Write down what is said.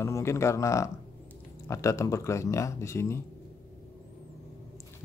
Mungkin karena ada tempered glassnya di sini.